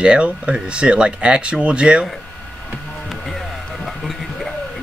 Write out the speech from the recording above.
Jail? Oh, shit, like actual jail? Yeah, I believe he's got.